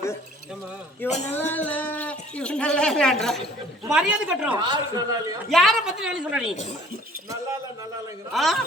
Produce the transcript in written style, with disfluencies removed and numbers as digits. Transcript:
இவன் நல்லா இல்ல, இவன் நல்லா இல்லன்ற மரியாதை கட்டுறோம். யார பத்தி வெளிய சொல்ற நீ? நல்லா இல்ல, நல்லா இல்லைங்கிறான். ஆ?